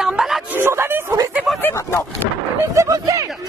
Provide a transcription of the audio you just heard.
Un malade, je suis journaliste, vous laissez bosser maintenant. Vous laissez bosser.